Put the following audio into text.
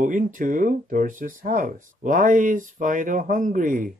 Into Dolsu's house? Why is Fido hungry?